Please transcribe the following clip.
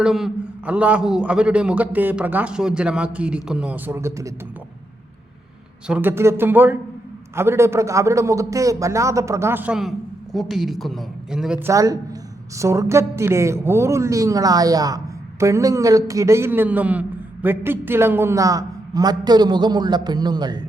അള്ളാഹു അവരുടെ മുഖത്തെ പ്രകാശോജ്വലമാക്കിയിരിക്കുന്നു. സ്വർഗത്തിലെത്തുമ്പോൾ അവരുടെ മുഖത്തെ വല്ലാതെ പ്രകാശം കൂട്ടിയിരിക്കുന്നു. എന്ന് വെച്ചാൽ സ്വർഗത്തിലെ ഹൂറുല്ലീങ്ങളായ പെണ്ണുങ്ങൾക്കിടയിൽ നിന്നും വെട്ടിത്തിളങ്ങുന്ന മറ്റൊരു മുഖമുള്ള പെണ്ണുങ്ങൾ.